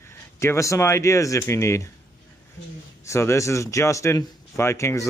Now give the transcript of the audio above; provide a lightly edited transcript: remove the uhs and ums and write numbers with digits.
Give us some ideas if you need. So this is Justin, Five Kings.